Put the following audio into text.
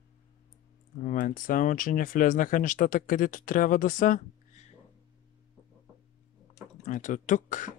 Момент, само че не влезнаха нещата където трябва да са. Ето тук.